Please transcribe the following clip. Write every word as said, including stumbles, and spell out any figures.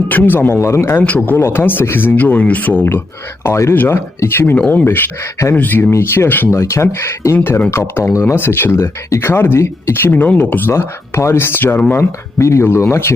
Tüm zamanların en çok gol atan sekizinci oyuncusu oldu. Ayrıca iki bin on beşte henüz yirmi iki yaşındayken Inter'in kaptanlığına seçildi. Icardi iki bin on dokuzda Paris Saint-Germain bir yıllığına.